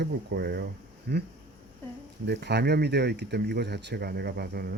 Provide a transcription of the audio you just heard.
해볼 거예요. 응? 네. 근데 감염이 되어 있기 때문에 이거 자체가 내가 봐서는.